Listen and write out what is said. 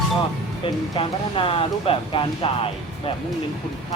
ก็เป็นการพัฒนารูปแบบการจ่ายแบบมุ่งเน้นคุณค่า